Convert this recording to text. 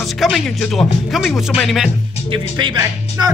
Coming into your door, coming with so many men, give you payback. Not.